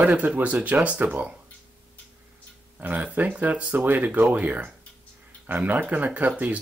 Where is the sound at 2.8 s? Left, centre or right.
Right.